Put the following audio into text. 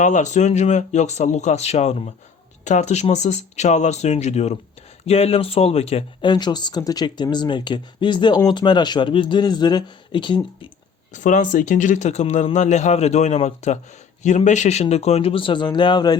Çağlar Söyüncü mü yoksa Lucas Şaur mu? Tartışmasız Çağlar Söyüncü diyorum. Gelelim sol beke. En çok sıkıntı çektiğimiz mevki. Bizde Umut Meraş var. Bildiğiniz üzere Fransa 2. Lig takımlarından Le Havre'de oynamakta. 25 yaşındaki oyuncu bu sezon Le Havre.